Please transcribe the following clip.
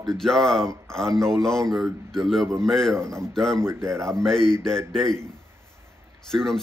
The job, I no longer deliver mail. I'm done with that. I made that day. See what I'm